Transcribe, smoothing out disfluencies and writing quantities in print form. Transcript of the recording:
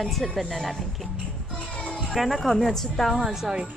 吃 banana pancake。刚那口没有吃到哈，sorry。